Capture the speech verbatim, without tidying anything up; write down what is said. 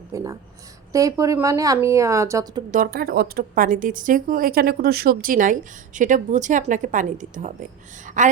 না। তো এই পরিমাণে আমি যতটুকু দরকার অতটুকু পানি দিচ্ছি, যেহেতু এখানে কোনো সবজি নাই সেটা বুঝে আপনাকে পানি দিতে হবে। আর।